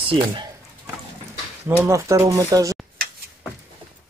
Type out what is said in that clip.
7. Но на втором этаже.